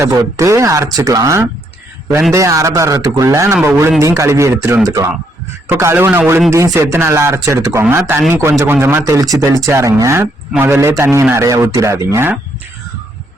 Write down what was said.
போட்டு அரைச்சிக்கலாம். வெந்தயம் அரைப்படுறதுக்குள்ள நம்ம உளுந்தையும் கழுவி எடுத்துட்டு வந்துக்கலாம். இப்போ கழுவுன உளுந்தையும் சேர்த்து நல்லா அரைச்சி எடுத்துக்கோங்க. தண்ணி கொஞ்சம் கொஞ்சமாக தெளிச்சு தெளிச்சு அரைங்க. முதல்ல தண்ணியை நிறையா ஊற்றிடாதீங்க.